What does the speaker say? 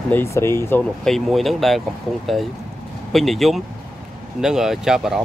នៃស៊េរី021ហ្នឹងដែលកំពុងតែពេញនិយមនិងចាប់អារម្មណ៍។